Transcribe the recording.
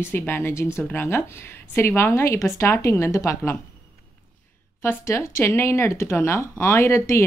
C பானர்ஜின்னு சொல்கிறாங்க. சரி வாங்க, இப்போ ஸ்டார்டிங்லேருந்து பார்க்கலாம். ஃபஸ்ட்டு சென்னைன்னு எடுத்துட்டோன்னா 1800.